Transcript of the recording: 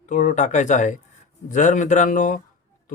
तो टाकायचा आहे. जर मित्रांनो.